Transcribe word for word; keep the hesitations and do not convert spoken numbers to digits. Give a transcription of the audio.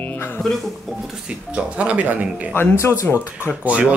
그리고 뭐 묻을 수 있죠. 사람이라는 게. 안 지워지면 어떡할 거예요? 지워.